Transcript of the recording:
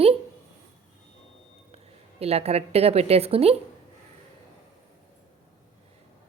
ఇలా కరెక్ట్గా పెట్టేసుకుని.